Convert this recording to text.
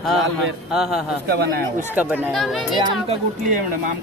लाल बेर। हाँ हाँ हाँ उसका बनाया हुआ। उसका बनाया हुआ है। ये आम का गुठली है मैडम, आम।